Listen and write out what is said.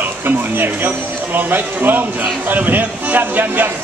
Come on, you. Come along, mate. Come along. Right over here. Come, come, come.